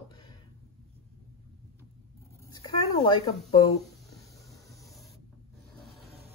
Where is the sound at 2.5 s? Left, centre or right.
Centre.